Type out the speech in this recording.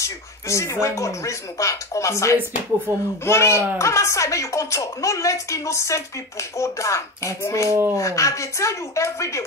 You. You see the way God raised Mohbad come outside. Raise people from Mohbad. Wunmi, come outside, make you come talk. No let innocent people go down. At Wunmi, all. I dey tell you every day.